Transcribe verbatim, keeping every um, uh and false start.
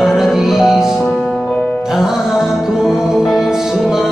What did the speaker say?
Paradiso da consumare.